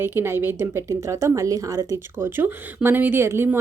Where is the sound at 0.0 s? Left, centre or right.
Right.